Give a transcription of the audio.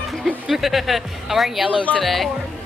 I'm wearing yellow today.